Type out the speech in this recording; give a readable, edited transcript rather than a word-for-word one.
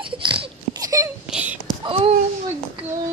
Oh my god.